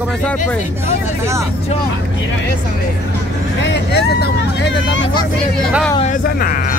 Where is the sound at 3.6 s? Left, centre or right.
Left.